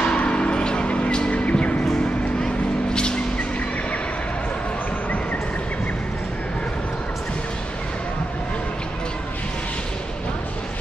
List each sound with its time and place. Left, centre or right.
0.0 s music: left
2.4 s vehicle: centre